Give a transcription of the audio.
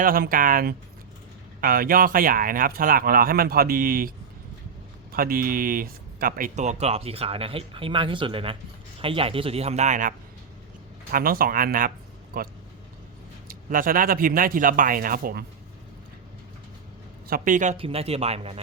เราทำการ ย่อขยายนะครับ ฉลากของเราให้มันพอดี พอดีกับไอตัวกรอบสีขาวนะให้มากที่สุดเลยนะ ให้ใหญ่ที่สุดที่ทำได้นะครับ ทำทั้งสองอันนะครับ กด Lazada จะพิมพ์ได้ทีละใบนะครับผม Shopee ก็พิมพ์ได้ทีละใบเหมือนกันนะ